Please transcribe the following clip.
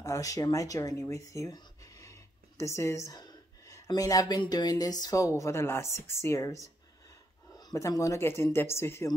I'll share my journey with you. This is, I mean, I've been doing this for over the last 6 years, but I'm going to get in depth with you.